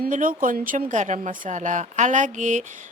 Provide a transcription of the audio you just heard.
ఇందులో కొంచెం గరం మసాలా, అలాగే.